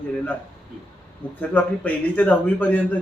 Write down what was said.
गेलेला आहे. मुख्यत्वे आपली पहिली ते दहावी पर्यंत.